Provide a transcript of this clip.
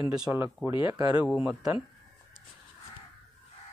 என்று சொல்லக்கூடிய கரு ஊமத்தன்.